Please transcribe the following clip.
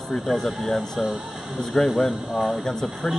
Free throws at the end, so it was a great win against a pretty